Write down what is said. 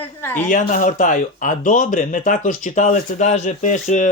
І я нагортаю. А добре, ми також читали це даже, пише.